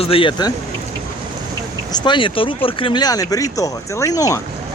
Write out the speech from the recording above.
Здаєте? Ж пані, то рупор Кремля, не беріть того, це лайно.